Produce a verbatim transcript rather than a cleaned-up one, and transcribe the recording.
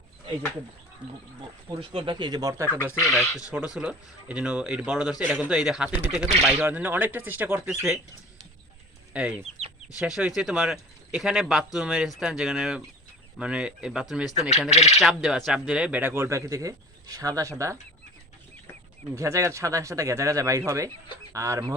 এই যে একটা ব- ব- পুরুষ কোয়েল পাখি, এই যে বড়টা একটা ধরছে, এটা একটু ছোটো ছিল এই জন্য এই বড় ধরছে। এটা কিন্তু এই যে হাতের ভিতরে কিন্তু বাইরে হওয়ার জন্য অনেকটা চেষ্টা করতেছে। এই শেষ হয়েছে তোমার এখানে বাথরুমের স্থান, যেখানে মানে এই বাথরুমের স্থান, এখান থেকে একটা চাপ দেওয়া, চাপ দিলে বেড়া কোয়েল পাখি থেকে সাদা সাদা ঘেজা গেজা, সাদা সাদা ঘেজা ঘেজা বাইর হবে। আর।